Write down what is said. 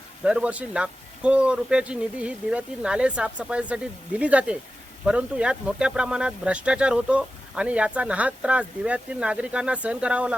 दरवर्षी लाखो रुपयाची निधी ही दिव्यातील नाले साफसफाईसाठी दिली जाते, परंतु यात मोठ्या प्रमाणात भ्रष्टाचार होतो आणि याचा नाहक त्रास दिव्यातील नागरिकांना सहन करावा.